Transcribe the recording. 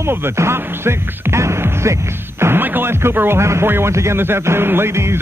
Of the top six at 6. Michael S. Cooper will have it for you once again this afternoon, ladies.